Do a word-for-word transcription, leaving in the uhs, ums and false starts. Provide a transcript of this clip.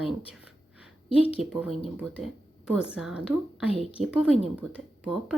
Які повинні бути позаду, а які повинні бути попереду.